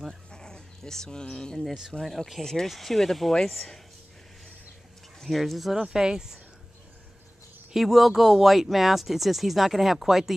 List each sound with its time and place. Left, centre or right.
0.3 s speech: centre
2.0 s speech: centre
2.4 s speech: centre
5.2 s speech: centre
7.7 s speech: centre